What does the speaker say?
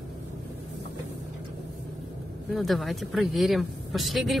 Ну, давайте проверим. Пошли грибы.